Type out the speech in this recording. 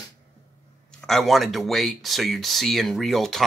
I wanted to wait so you'd see in real time.